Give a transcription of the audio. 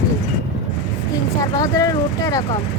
3-4 বছর ধরে রোডটা এরকম।